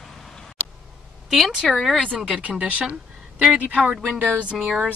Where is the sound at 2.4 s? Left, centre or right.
Right.